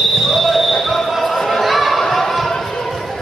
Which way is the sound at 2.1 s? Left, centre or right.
Centre.